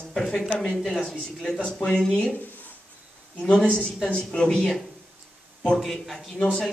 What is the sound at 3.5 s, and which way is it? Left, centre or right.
Speech, centre.